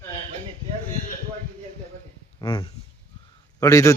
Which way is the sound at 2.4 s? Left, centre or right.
Centre.